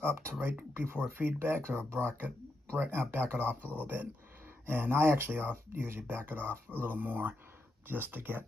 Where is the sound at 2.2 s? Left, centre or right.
Right.